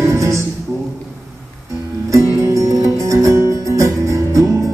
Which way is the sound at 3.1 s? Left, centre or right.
Right.